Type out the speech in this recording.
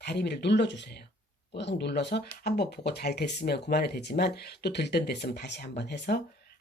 다리미를 눌러주세요. 꾹 눌러서 한번 보고 잘 됐으면 그만이 되지만 또 들뜬 됐으면 다시 한번 해서.